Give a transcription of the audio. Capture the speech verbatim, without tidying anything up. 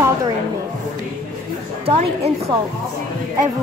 Bothering me. Donnie insults everyone.